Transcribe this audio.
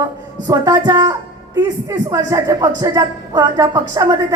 स्वतःच्या 30-30 वर्षाचे पक्ष ज्या ज्या पक्षामध्ये.